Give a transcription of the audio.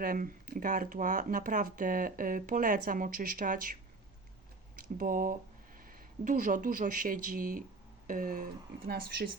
Gardła. Naprawdę polecam oczyszczać, bo dużo, dużo siedzi w nas wszystkich.